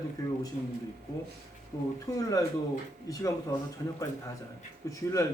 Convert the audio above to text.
교회 오시는 분도 있고 또 토요일 날도 이 시간부터 와서 저녁까지 다 하잖아요. 또 주일날.